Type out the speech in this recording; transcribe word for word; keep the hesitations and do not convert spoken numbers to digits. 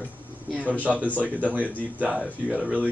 Yeah. Photoshop is like a, definitely a deep dive. You gotta really.